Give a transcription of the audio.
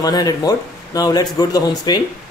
One-handed mode. Now let's go to the home screen.